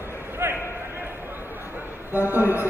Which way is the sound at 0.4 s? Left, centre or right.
Right.